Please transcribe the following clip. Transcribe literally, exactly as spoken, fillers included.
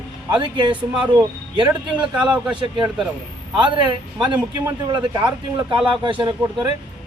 ಅದಕ್ಕೆ ಸುಮಾರು ಎರಡು ತಿಂಗಳ ಕಾಲಾವಕಾಶ ಕೇಳ್ತಾರೆ ಅವರು. ಆದರೆ ಮಾನ್ಯ ಮುಖ್ಯಮಂತ್ರಿಗಳು ಅದಕ್ಕೆ ಆರು ತಿಂಗಳ ಕಾಲಾವಕಾಶನ ಕೊಡ್ತಾರೆ.